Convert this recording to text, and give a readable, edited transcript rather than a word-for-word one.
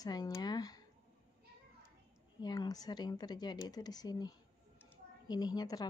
Biasanya yang sering terjadi itu di sini. Ininya terlalu.